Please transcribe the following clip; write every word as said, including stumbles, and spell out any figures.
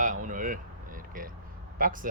오늘 이렇게 박스.